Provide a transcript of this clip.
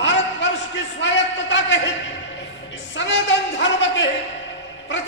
भारतवर्ष की स्वायत्तता के हित, सनातन धर्म के हित।